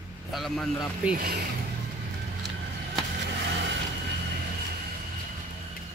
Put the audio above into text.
Halaman rapih.